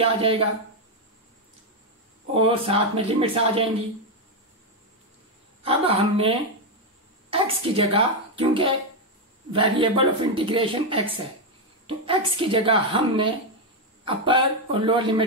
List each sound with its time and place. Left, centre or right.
0.0 s a woman's voice: centre
2.3 s a woman's voice: centre
5.6 s a woman's voice: centre